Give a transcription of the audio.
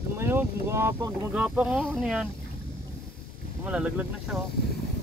Lumayo, gumagapang, gumagapang oh. Ano yan? Malalaglag na siya oh.